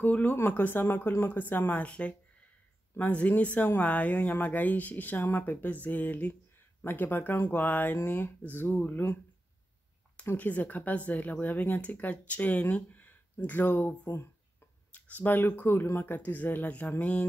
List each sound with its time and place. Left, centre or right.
0.0 s speech: left
10.3 s speech: left
14.0 s speech: left
14.9 s speech: left